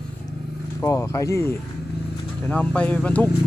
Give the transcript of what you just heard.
ก็ใครที่ จะนำไปบรรทุก